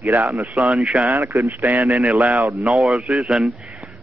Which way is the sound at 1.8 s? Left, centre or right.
Centre.